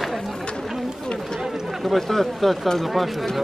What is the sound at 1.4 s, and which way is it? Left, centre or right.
Speech, centre.